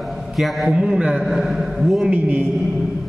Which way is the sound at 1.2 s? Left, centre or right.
Centre.